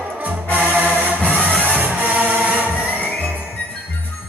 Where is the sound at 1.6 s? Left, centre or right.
Right.